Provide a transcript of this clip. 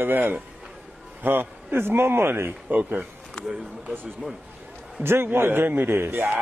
Have at it. Huh? This is my money. Okay. That's his money. Jay White gave me this. Yeah.